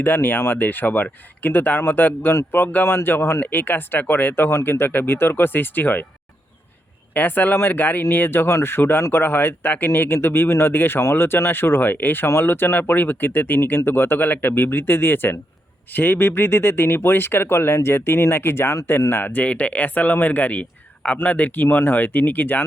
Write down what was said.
বিধানই আমাদের সবার, কিন্তু তার মতো একজন প্রজ্ঞাবান যখন এই কাজটা করে তখন কিন্তু একটা বিতর্ক সৃষ্টি হয়। এস আলমের গাড়ি নিয়ে যখন শোডাউন করা হয় তাকে নিয়ে কিন্তু বিভিন্ন দিকে সমালোচনা শুরু হয়। এই সমালোচনার পরিপ্রেক্ষিতে তিনি কিন্তু গতকাল একটা বিবৃতি দিয়েছেন। সেই বিবৃতিতে তিনি পরিষ্কার করলেন যে তিনি নাকি জানতেন না যে এটা এস আলমের গাড়ি। আপনাদের কি মনে হয়, তিনি কি জানতেন?